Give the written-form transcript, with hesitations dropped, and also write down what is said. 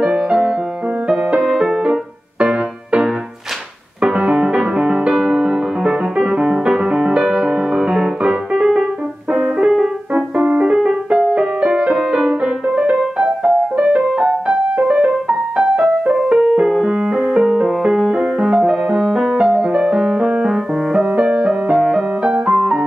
(no speech)